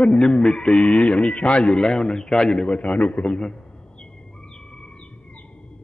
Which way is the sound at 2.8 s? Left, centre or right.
Left.